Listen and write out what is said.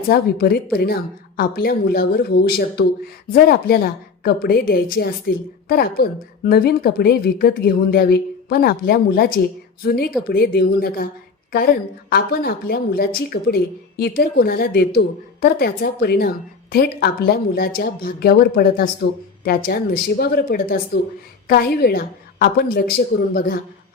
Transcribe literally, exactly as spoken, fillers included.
चा विपरीत परिणाम आपल्या मुलावर होऊ शकतो. जर आपल्याला कपडे द्यायचे असतील तर आपण नवीन कपडे विकत घेऊन द्यावे, पण आपल्या मुलाचे जुने कपडे देऊ नका. कारण आपण आपल्या मुलाची कपडे इतर कोणाला देतो तर त्याचा परिणाम थेट आपल्या मुलाच्या भाग्यावर पडत असतो, त्याच्या नशिबावर पडत असतो. काही वेळा आपण लक्ष करून बघा.